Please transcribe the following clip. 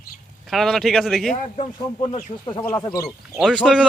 খানা দানা ঠিক আছে দেখি। একদম সম্পূর্ণ সুস্থ সবল আছে গরু। অসুস্থ হলে কিন্তু।